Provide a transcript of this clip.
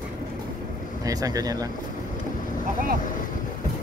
May isang ganyan lang. Ako mo.